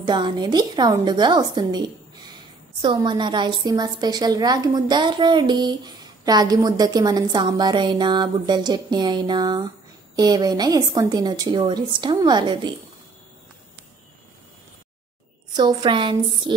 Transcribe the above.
అనేది రౌండ్గా వస్తుంది. సో మన రాయలసీమ స్పెషల్ రాగి ముద్ద రెడీ. రాగి ముద్దకి మనం సాంబార్ అయినా బుడ్డల చట్నీ అయినా ఏవైనా వేసుకొని తినొచ్చు, ఎవరిష్టం వాళ్ళది. So friends,